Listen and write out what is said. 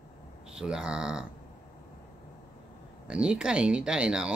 すが2回みたいな。